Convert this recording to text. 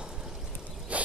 (no speech)